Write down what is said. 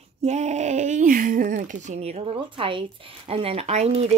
Yay! Because you need a little tights. And then I needed